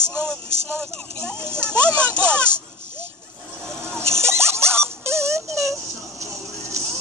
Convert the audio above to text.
Smell my pee pee. Oh my God!